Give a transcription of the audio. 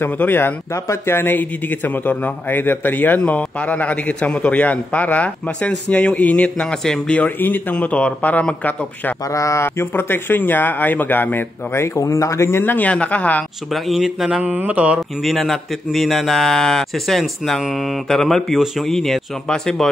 Sa motor yan, dapat yan ay ididikit sa motor, no? Either talian mo para nakadikit sa motor yan, para masense niya yung init ng assembly or init ng motor para mag-cut off siya, para yung protection niya ay magamit, okay? Kung nakaganyan lang yan, nakahang, sobrang init na ng motor, hindi na sense ng thermal fuse yung init. So, ang possible,